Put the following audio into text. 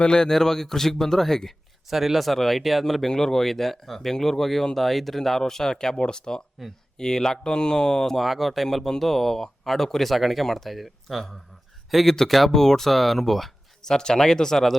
ಮೇಲೆ ನೇರವಾಗಿ ಕೃಷಿಗೆ ಬಂದ್ರ ಹೇಗೆ? ಸರ್, ಇಲ್ಲ ಸರ್, ITI ಆದಮೇಲೆ ಬೆಂಗಳೂರಿಗೆ ಹೋಗಿದ್ದೆ. ಬೆಂಗಳೂರಿಗೆ ಹೋಗಿ ಒಂದು 5ರಿಂದ 6 ವರ್ಷ ಕ್ಯಾಬ್ ಓಡಿಸ್ತು. ಈ ಲಾಕ್ಡೌನ್ ಆಗೋ ಟೈಮಲ್ಲಿ ಬಂದು ಆಡು ಕುರಿ ಸಾಕಾಣಿಕೆ ಮಾಡ್ತಾ ಇದೀವಿ. ಹೇಗಿತ್ತು ಕ್ಯಾಬ್ ಓಡಿಸೋ ಅನುಭವ? ಸರ್, ಚೆನ್ನಾಗಿತ್ತು ಸರ್ ಅದು.